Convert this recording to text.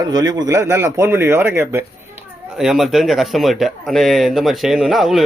சொல்லி கொடுக்கல. இருந்தாலும் நான் ஃபோன் பண்ணி விவரம் கேட்பேன். நம்ம தெரிஞ்ச கஸ்டமர்கிட்ட, அண்ணே இந்த மாதிரி செய்யணும்னா அவங்களும்.